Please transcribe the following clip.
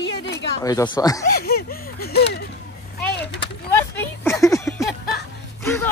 Hier, Digga. Ey, das war. Ey, du hast mich.